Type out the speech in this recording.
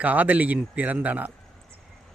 காதலியின் பிறந்த நாள்.